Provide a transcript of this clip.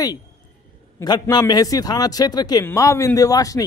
गई। घटना मेहसी थाना क्षेत्र के मां विंध्यवासिनी।